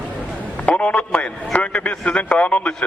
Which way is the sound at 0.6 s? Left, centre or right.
Left.